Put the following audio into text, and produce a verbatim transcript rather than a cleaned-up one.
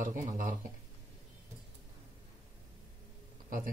இருக்கும், நல்லாயிருக்கும். பார்த்துங்க.